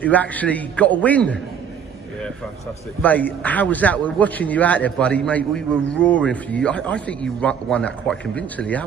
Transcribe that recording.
Who actually got a win. Yeah, fantastic. Mate, how was that? We're watching you out there, buddy, mate. We were roaring for you. I think you won that quite convincingly. How